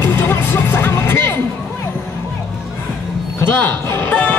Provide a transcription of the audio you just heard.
가자!